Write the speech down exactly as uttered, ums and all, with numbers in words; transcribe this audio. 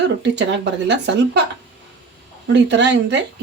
ರೊಟ್ಟಿ ಚೆನ್ನಾಗಿ ಬರೋದಿಲ್ಲ. ಸ್ವಲ್ಪ ನೋಡಿ, ಈ ಥರ ಅಂದರೆ.